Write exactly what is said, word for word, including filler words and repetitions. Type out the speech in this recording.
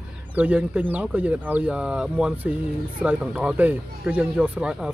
គឺយើងទិញមកគឺយើងអត់ឲ្យមាន់ស៊ីស្រូវទាំងដលទេគឺយើងយកស្រូវ។